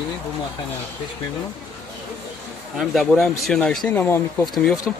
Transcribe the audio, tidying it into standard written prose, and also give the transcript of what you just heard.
Бу ма пеш мебинам. Ҳам дар бораи ҳам бисёр навиштем, намо ҳами кофтум ёфтум.